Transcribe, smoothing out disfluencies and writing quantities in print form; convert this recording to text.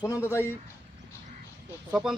सुनंदाताई Sopan.